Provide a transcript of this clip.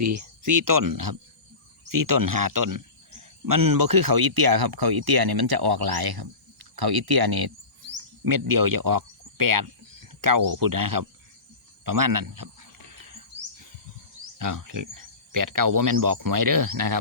สี่ต้นครับ สี่ต้นห้าต้น มันบ่คือข้าวอีเตี้ยครับ ข้าวอีเตี้ยนี่มันจะออกหลายครับ ข้าวอีเตี้ยนี่ เม็ดเดียวจะออกแปดเก้าพุ้นนะครับ ประมาณนั้นครับ อ้าว แปดเก้าบ่แม่นบอกหวยเด้อนะครับ